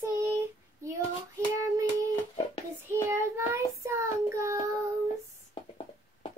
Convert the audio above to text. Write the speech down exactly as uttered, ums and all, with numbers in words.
See, you'll hear me, 'cause here my song goes.